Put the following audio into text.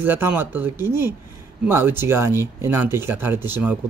が溜まった時に、内側に何滴か垂れてしまうこ